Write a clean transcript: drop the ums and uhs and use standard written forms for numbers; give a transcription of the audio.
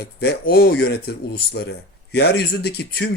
Ve o yönetir ulusları. Yeryüzündeki tüm